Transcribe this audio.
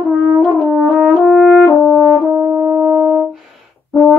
(no speech)